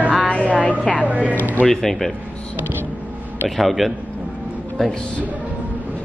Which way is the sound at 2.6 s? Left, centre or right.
Right.